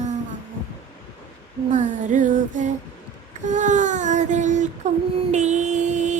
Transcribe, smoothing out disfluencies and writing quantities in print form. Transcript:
மருவ காதல் கொண்டே.